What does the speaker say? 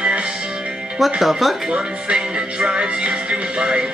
What the fuck? One thing that drives you through life.